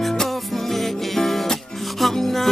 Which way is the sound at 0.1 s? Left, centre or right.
Centre.